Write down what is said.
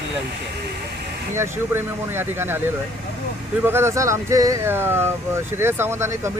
विषय. मी या शिवप्रेमी म्हणून या ठिकाणी आलेलो आहे. तुम्ही बघत असाल, आमचे श्रेयस सावंत आणि कमी.